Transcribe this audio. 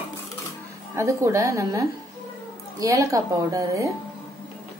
அது கூட நம்ம ஏலக்காய் பவுடரு.